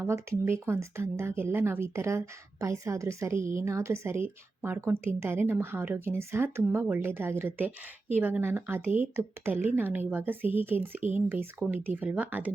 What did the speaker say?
ಯಾವಾಗ ತಿನ್ನಬೇಕು ಅನಿಸ್ತು ಅಂದಾಗೆಲ್ಲ ನಾವು ಈ ಥರ ಪಾಯಸ ಆದರೂ ಸರಿ, ಏನಾದರೂ ಸರಿ ಮಾಡ್ಕೊಂಡು ತಿಂತಾಯಿದ್ರೆ ನಮ್ಮ ಆರೋಗ್ಯನೂ ಸಹ ತುಂಬ ಒಳ್ಳೆಯದಾಗಿರುತ್ತೆ. ಇವಾಗ ನಾನು ಅದೇ ತುಪ್ಪದಲ್ಲಿ ನಾನು ಇವಾಗ ಸಿಹಿ ಗೆಣಸು ಏನು ಬೇಯಿಸ್ಕೊಂಡಿದ್ದೀವಲ್ವ, ಅದನ್ನು.